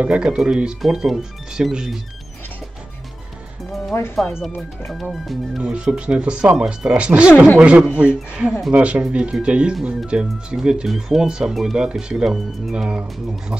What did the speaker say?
Который испортил всем жизнь. Wi-Fi заблокировал. Ну, собственно, это самое страшное, что может быть в нашем веке. У тебя всегда телефон с собой, да, ты всегда на